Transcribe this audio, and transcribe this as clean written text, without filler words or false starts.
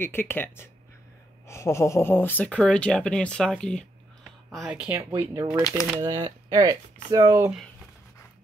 Kit Kat. Oh, Sakura Japanese sake. I can't wait to rip into that. Alright, so.